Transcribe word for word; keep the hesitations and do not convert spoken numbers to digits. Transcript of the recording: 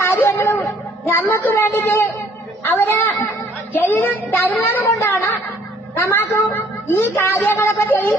കാര്യങ്ങളും നമുക്ക് വേണ്ടിയിട്ട് അവര് ചെയ്ത് തരുന്നത് കൊണ്ടാണ് നമുക്ക് ഈ കാര്യങ്ങളൊക്കെ ചെയ്ത്.